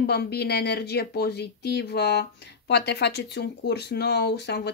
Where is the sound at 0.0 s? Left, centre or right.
Left.